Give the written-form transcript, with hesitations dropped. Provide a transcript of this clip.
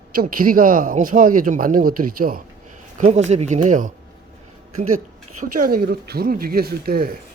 좀 길이가 엉성하게 좀 맞는 것들 있죠. 그런 컨셉이긴 해요. 근데 솔직한 얘기로 둘을 비교했을 때.